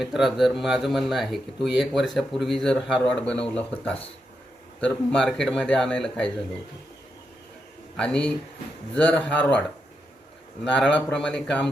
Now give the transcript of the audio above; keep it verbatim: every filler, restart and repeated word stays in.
मित्रा, जर माझं म्हणणं आहे की तू एक वर्षापूर्वी जर हा रॉड बनवला होतास तर मार्केटमध्ये आणायला काय झालं होतं? आणि जर हा रॉड नारळाप्रमाणे काम.